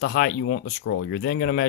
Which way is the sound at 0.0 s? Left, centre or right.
Left.